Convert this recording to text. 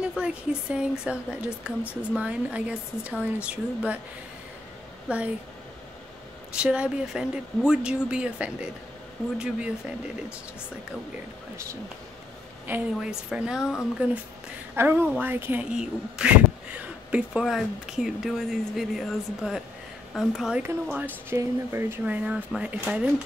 If like he's saying stuff that just comes to his mind, I guess he's telling his truth, but like, should I be offended? Would you be offended? Would you be offended? It's just like a weird question. Anyways, for now, I don't know why I can't eat before I keep doing these videos, but I'm probably gonna watch Jane the Virgin right now. If I didn't.